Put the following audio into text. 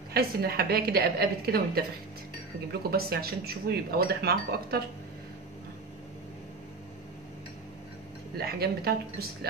تحس ان الحبايه كده قبقبت كده وانتفخت. هجيب لكم بس عشان تشوفوا يبقى واضح معاكم أكتر الاحجام بتاعته. بص.